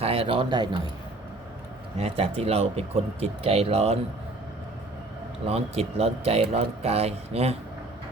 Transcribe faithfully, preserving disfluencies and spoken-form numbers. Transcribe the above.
ลายร้อนได้หน่อย นะจากที่เราเป็นคนจิตใจร้อน ร้อนจิตร้อนใจร้อนกายนะ